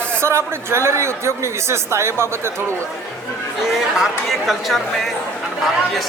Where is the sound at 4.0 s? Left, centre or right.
Centre.